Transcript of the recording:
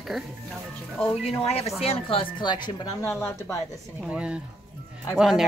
Oh, you know, I have a Santa Claus collection, but I'm not allowed to buy this anymore. Oh, yeah. Well, and